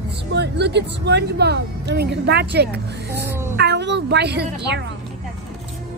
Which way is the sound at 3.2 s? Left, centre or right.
Centre.